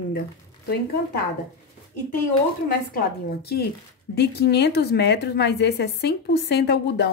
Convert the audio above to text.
Linda. Tô encantada. E tem outro mescladinho aqui de 500 metros, mas esse é 100% algodão.